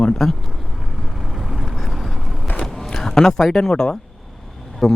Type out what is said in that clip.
అనమాట. అన్న 510 కొట్టవా?